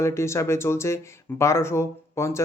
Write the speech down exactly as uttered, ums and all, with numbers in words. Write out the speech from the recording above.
Quality হিসাবে চলছে বারোশো পঞ্চাশ।